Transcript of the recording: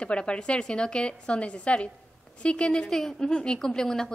Por aparecer, sino que son necesarios. Sí que en este y cumplen una